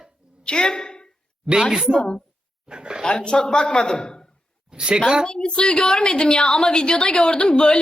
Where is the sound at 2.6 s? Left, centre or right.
Right.